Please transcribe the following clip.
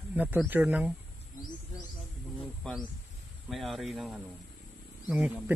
Na-torture ng Yung may-ari ng ano. Ng.